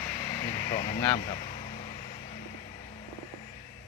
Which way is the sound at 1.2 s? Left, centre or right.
Left.